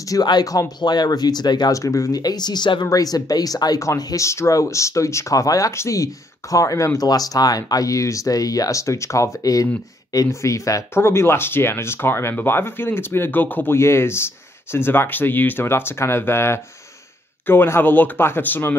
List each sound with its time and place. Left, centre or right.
0.1 s speech: left
1.7 s speech: left
2.9 s speech: left
11.0 s speech: left